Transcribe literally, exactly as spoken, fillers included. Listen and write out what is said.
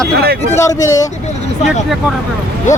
किती दारू पिले? एक.